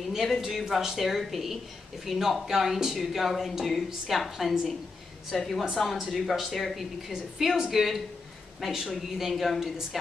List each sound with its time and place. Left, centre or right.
0.1 s a woman's voice: centre